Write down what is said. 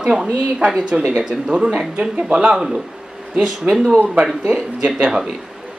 অনেক আগে চলে গেছেন। ধরুন একজনকে বলা হলো যে শুভেন্দুবাবুর বাড়িতে যেতে হবে।